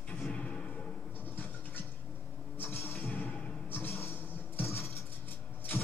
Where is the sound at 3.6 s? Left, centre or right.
Left.